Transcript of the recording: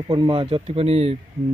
रोपनमा जति पनि।